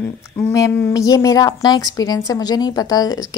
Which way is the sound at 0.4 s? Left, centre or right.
Centre.